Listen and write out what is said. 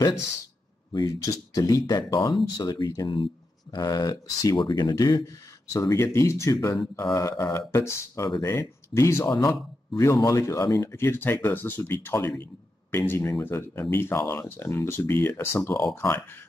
bits. We just delete that bond so that we can see what we're going to do. So that we get these two bits over there. These are not real molecules. I mean, if you had to take this, this would be toluene, benzene ring with a methyl on it, and this would be a simple alkyne.